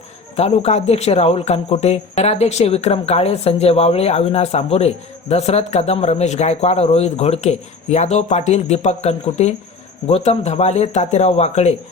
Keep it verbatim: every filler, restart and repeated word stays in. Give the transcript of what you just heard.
तालुका अध्यक्ष राहुल कनकुटे, शहराध्यक्ष विक्रम काळे, संजय वावळे, अविनाश आंबोरे, दशरथ कदम, रमेश गायकवाड, रोहित घोडके, यादव पाटील, दीपक कनकुटे, गौतम धबाले, तातेराव वाकळे.